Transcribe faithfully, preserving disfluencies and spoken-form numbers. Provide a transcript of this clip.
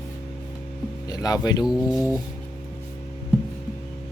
เดี๋ยวเราไปดู